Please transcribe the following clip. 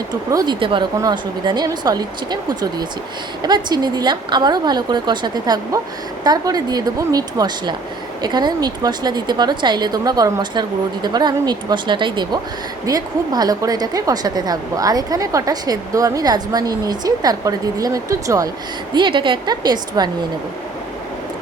টুকরোও দিতে পারো, কোনো অসুবিধা নেই। আমি সলিড চিকেন কুচো দিয়েছি। এবার চিনি দিলাম, আবারও ভালো করে কষাতে থাকবো। তারপরে দিয়ে দেবো মিট মশলা। এখানে মিট মশলা দিতে পারো, চাইলে তোমরা গরম মশলার গুঁড়ো দিতে পারো, আমি মিট মশলাটাই দেবো। দিয়ে খুব ভালো করে এটাকে কষাতে থাকবো। আর এখানে কটা সেদ্ধ আমি রাজমা নিয়ে নিয়েছি, তারপরে দিয়ে দিলাম একটু জল, দিয়ে এটাকে একটা পেস্ট বানিয়ে নেব।